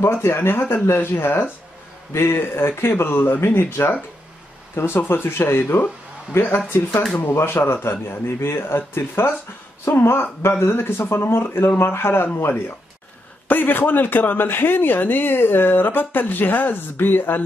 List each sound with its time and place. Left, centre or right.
0.0 s speech: left